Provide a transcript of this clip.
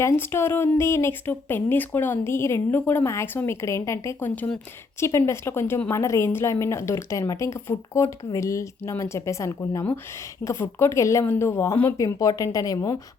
Done store ఉంది, next pennies కూడా ఉంది. ఈ రెండు కూడా మ్యాక్సిమం ఇక్కడ ఏంటంటే కొంచెం చీప్ అండ్ బెస్ట్లో కొంచెం మన రేంజ్లో I mean దొరుకుతాయి అనమాట. ఇంకా ఫుడ్ కోర్ట్కి వెళ్తున్నామని చెప్పేసి అనుకుంటున్నాము. ఇంకా ఫుడ్ కోర్ట్కి వెళ్ళే ముందు warm up important అనేమో.